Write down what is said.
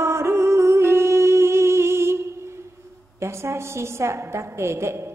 るい。優しさだけで。